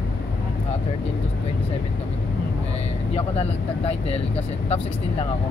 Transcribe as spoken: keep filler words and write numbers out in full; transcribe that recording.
Uh, thirteen to twenty-seven kami. Eh, hindi ako nag-title kasi top sixteen lang ako.